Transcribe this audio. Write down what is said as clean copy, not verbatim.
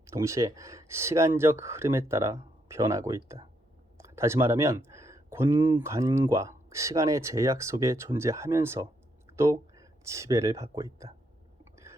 동시에 시간적 흐름에 따라 변하고 있다. 다시 말하면 공간과 시간의 제약 속에 존재하면서 또 지배를 받고 있다.